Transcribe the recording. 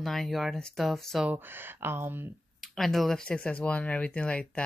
nine yard and stuff. So and the lipsticks as well and everything like that.